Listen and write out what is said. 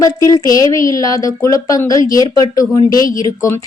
குடும்பத்தில் தேவையில்லாத குழப்பங்கள் ஏற்பட்டு கொண்டே இருக்கும்.